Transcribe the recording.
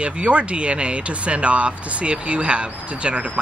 Of your DNA to send off to see if you have degenerative.